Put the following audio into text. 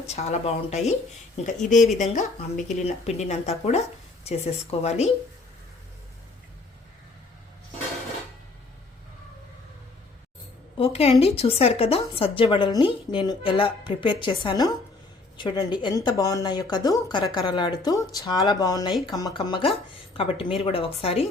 చాలా బాగుంటాయి. ఇంకా ఇదే విధంగా ఆ మిగిలిన పిండినంతా కూడా చేసేసుకోవాలి. ఓకే అండి, చూసారు కదా సజ్జ వడల్ని నేను ఎలా ప్రిపేర్ చేశానో. చూడండి ఎంత బాగున్నాయో కదూ, కరకరలాడుతూ చాలా బాగున్నాయి, కమ్మ కమ్మగా. కాబట్టి మీరు కూడా ఒకసారి